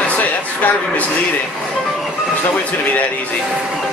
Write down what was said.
I say, that's got to be misleading. There's no way it's going to be that easy.